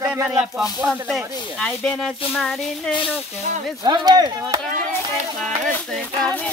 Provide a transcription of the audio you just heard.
De María Pomponte, ahí viene su marinero que para este camino.